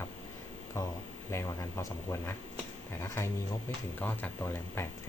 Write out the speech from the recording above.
ก็แรงกว่ากันพอสมควรนะ แต่ถ้าใครมีงบไม่ถึงก็จัดตัวแรม8